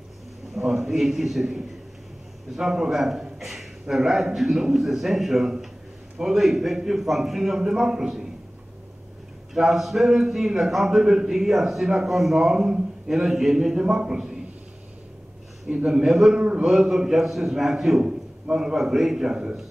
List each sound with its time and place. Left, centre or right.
0.6 s a man's voice: centre
2.5 s a man's voice: centre
9.5 s a man's voice: centre
15.6 s a man's voice: centre
16.3 s a man's voice: right
16.6 s a man's voice: centre